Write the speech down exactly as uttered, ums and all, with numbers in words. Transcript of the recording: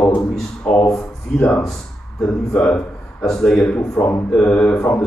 List of V LANs delivered as layer two from, uh, from the